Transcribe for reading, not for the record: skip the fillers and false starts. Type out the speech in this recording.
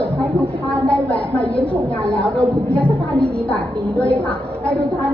ให้ทุกท่านได้แวะมาเยี่ยมชมงานแล้วรวมถึงเทศกาลดีๆแบบนี้ด้วยค่ะให้ทุกท่าน